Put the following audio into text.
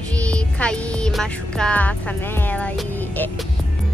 De cair, machucar a canela e...